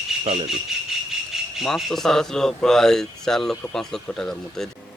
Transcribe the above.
পালেন? মাছ তো ছাড়া ছিল প্রায় 4 লক্ষ 5 লক্ষ টাকার মতো।